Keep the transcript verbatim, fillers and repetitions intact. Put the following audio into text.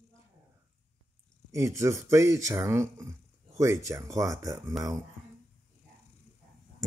一只非常会讲话的猫。